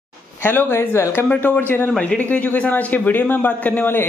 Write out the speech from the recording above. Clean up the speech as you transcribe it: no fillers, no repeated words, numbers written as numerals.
Hello guys, welcome back to our channel multi degree education. आज के video में हम बात करने वाले।